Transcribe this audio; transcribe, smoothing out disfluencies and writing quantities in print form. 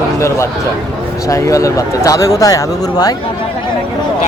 সুন্দর বাচ্চা, শাহিওয়ালের বাচ্চা। যাবে কোথায় হাবিবুর ভাই?